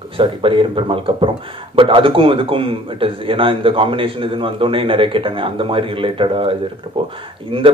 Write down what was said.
Sorry, பரியேறும் பெருமாளுக்கு அப்புறம். But அதுக்கும் இதுக்கும் it is, ஏன்னா இந்த காம்பினேஷன் இதுன்னு வந்தோடனே நிறைய கேட்டாங்க. அந்த மாதிரி ரிலேட்டடாக இது இருக்கிறப்போ இந்த.